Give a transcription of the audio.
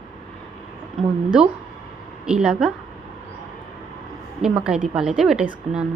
ముందు ఇలాగా నిమ్మకాయ దీపాలు అయితే పెట్టేసుకున్నాను.